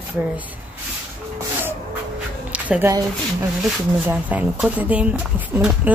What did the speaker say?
First. So guys, I'm gonna look at me and find my cut them.